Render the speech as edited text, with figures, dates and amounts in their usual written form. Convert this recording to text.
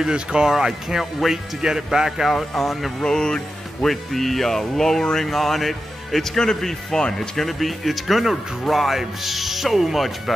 This car, I can't wait to get it back out on the road with the lowering on it. It's going to be fun. It's going to drive so much better.